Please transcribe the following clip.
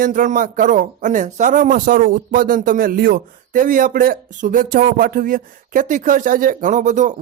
નિયંત્રણમાં કરો અને સારામાં સારું ઉત્પાદન તમે લ્યો તેવી આપણે શુભેચ્છાઓ પાઠવીએ. ખેતી ખર્ચ આજે ઘણો બધો.